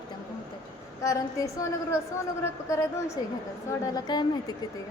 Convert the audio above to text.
बहुतेक, कारण ते सोनोग्राफी करायला 200 घेतात, सोडायला काय माहिती किती.